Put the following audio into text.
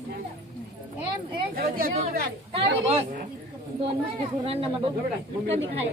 दोन मुष्टी करून. कधी खाय.